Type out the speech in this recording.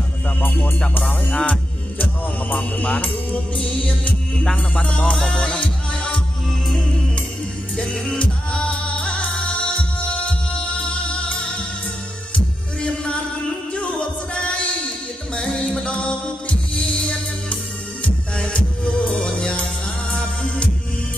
បើបងប្អូនចាប់អារម្មណ៍អាចទាក់ទងកំងទៅបានណាទីតាំងនៅបាត់ដំបងបងប្អូនណា។ រៀមណាត់ជួបស្ដីជាថ្មីម្ដងទៀតតែខ្លួនយ៉ាងស្អាត។